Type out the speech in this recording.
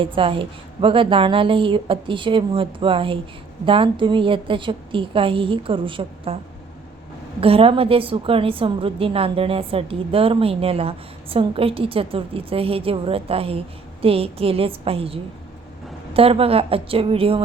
आहे. बघा, दानालाही अतिशय महत्त्व आहे. दान तुम्ही यथाशक्ती काहीही करू शकता. घरामध्ये सुख आणि समृद्धी नांदण्यासाठी दर महिन्याला संकष्टी चतुर्थीचं हे जे व्रत आहे ते केलेच पाहिजे. तर बघा, आजच्या व्हिडिओ.